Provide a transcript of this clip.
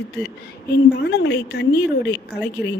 என் பானங்களை கண்ணீரோடே கலக்கிறேன்.